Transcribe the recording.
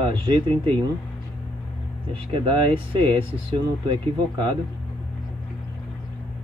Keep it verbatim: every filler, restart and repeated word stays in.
G trinta e um. Acho que é da E C S, se eu não estou equivocado.